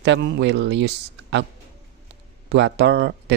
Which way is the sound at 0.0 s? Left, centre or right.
Right.